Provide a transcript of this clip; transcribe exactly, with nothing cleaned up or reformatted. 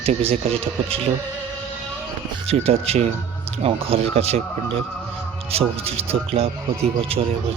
অফিসের কাছে ঠাকুর ছিল। সেটা হচ্ছে আমার ঘরের কাছে প্যান্ডেল, সবুজ তীর্থ ক্লাব। প্রতি বছর।